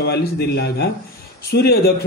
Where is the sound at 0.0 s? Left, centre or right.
Left.